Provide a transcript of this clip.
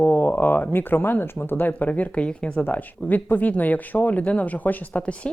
Мікроменеджменту, да, і перевірки їхніх задач. Відповідно, якщо людина вже хоче стати.